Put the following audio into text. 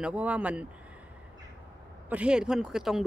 เนาะ เพราะว่ามัน ประเทศเพิ่นก็ต้อง